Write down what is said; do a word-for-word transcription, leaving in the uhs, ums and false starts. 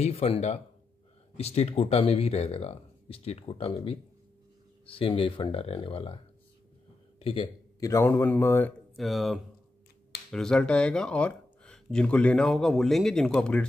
यही फंडा state quota में भी रहेगा, स्टेट कोटा में भी सेम यही फंडा रहने वाला है, ठीक है, कि राउंड वन में रिजल्ट आएगा और जिनको लेना होगा वो लेंगे, जिनको अपग्रेड।